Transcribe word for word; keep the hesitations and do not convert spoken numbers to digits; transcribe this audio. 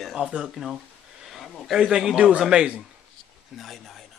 Off the hook, you know. I'm okay. I'm Everything you do is right. amazing. No, no, no.